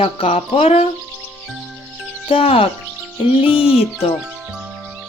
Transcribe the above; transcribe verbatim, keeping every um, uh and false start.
Яка пора? Так, літо.